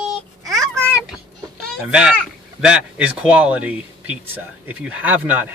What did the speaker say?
And that is quality pizza. If you have not